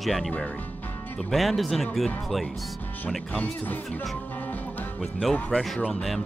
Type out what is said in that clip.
January. The band is in a good place when it comes to the future, with no pressure on them.